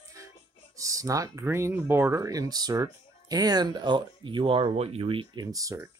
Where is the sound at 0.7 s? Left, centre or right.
Centre.